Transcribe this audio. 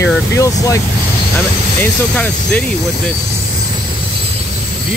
Here, it feels like I'm in some kind of city with this view.